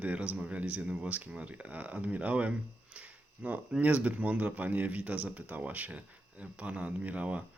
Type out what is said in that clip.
Rozmawiali z jednym włoskim admirałem. No, niezbyt mądra pani Ewita zapytała się pana admirała.